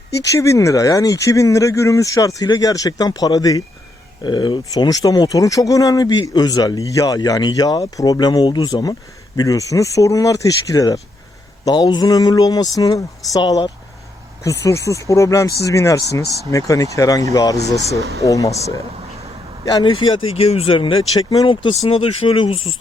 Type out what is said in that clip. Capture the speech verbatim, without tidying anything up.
iki bin lira. Yani iki bin lira günümüz şartıyla gerçekten para değil. Ee, sonuçta motorun çok önemli bir özelliği yağ. Yani yağ problemi olduğu zaman biliyorsunuz sorunlar teşkil eder. Daha uzun ömürlü olmasını sağlar. Kusursuz, problemsiz binersiniz. Mekanik herhangi bir arızası olmazsa eğer. Yani Fiat Egea üzerinde çekme noktasında da şöyle husus.